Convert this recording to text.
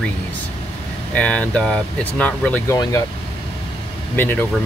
And it's not really going up minute over